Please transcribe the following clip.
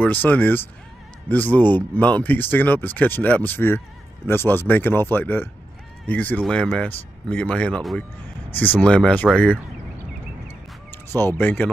Where the sun is, this little mountain peak sticking up is catching the atmosphere, and that's why it's banking off like that. You can see the landmass. Let me get my hand out the way. See some landmass right here. It's all banking.